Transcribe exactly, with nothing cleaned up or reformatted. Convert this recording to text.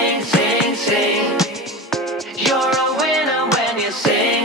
Sing, sing. You're a winner when you sing.